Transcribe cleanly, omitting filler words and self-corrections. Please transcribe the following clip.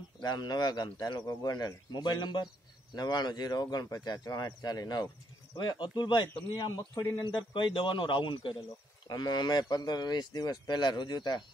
ગામ નવાગામ, તાલુકો Gondal. Mobile number? 99049 64409. હવે અતુલભાઈ, તમે આ મગફળીની અંદર કઈ દવાનો રાઉન્ડ કરેલો? આમાં અમે 15-20 દિવસ પહેલા રુજુતા.